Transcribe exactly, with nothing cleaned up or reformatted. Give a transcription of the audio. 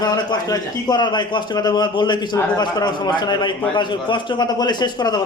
অনেক কষ্ট হয়, কি করার ভাই, কষ্টের কথা বললে কিছু প্রকাশ করার সমস্যা নাই ভাই, প্রকাশ কষ্টের কথা বলে শেষ করা যাবে।